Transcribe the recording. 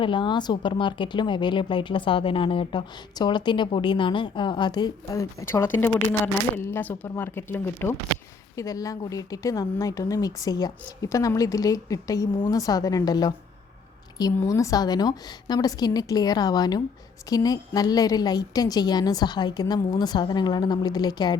എല്ലാ super മാർക്കറ്റിലും available ആയിട്ടുള്ള സാധനമാണ് കേട്ടോ. ചോളത്തിന്റെ പൊടി എന്നാണ് അത്. ചോളത്തിന്റെ പൊടി എന്ന് പറഞ്ഞാൽ എല്ലാ സൂപ്പർ മാർക്കറ്റിലും കിട്ടും. ഇതെല്ലാം കൂടി ഇട്ടിട്ട് നന്നായിട്ടൊന്ന് മിക്സ് ചെയ്യുക. ഇപ്പം നമ്മളിതിൽ ഇട്ട ഈ മൂന്ന് സാധനം ഉണ്ടല്ലോ, ഈ മൂന്ന് സാധനവും നമ്മുടെ സ്കിന്ന് ക്ലിയർ ആവാനും സ്കിന്ന് നല്ലൊരു ലൈറ്റൻ ചെയ്യാനും സഹായിക്കുന്ന മൂന്ന് സാധനങ്ങളാണ് നമ്മളിതിലേക്ക് ആഡ്.